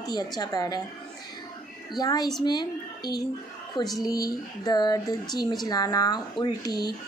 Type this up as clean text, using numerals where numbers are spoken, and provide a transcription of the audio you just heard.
ही अच्छा पैड है। यहाँ इसमें खुजली, दर्द, जी मिचलाना, उल्टी।